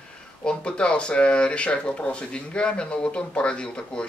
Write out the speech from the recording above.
Он пытался решать вопросы деньгами, но вот он породил такое.